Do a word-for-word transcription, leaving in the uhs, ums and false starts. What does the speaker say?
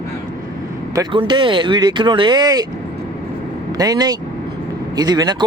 పెట్టుకుంటే వీడు ఎక్కినోడు, ఏ నై నై ఇది వినకో.